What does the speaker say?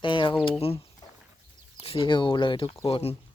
แตว ฟิวเลยทุกคน